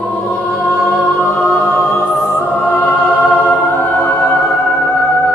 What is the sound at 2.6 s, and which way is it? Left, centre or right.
Music, left.